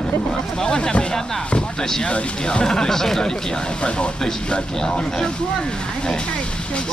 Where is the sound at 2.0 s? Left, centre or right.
Left.